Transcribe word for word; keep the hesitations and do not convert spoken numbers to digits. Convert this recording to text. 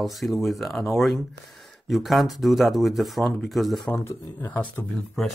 seal with an O-ring. You can't do that with the front because the front has to build pressure.